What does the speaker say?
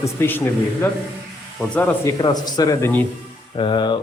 Артистичний вигляд. От зараз якраз всередині.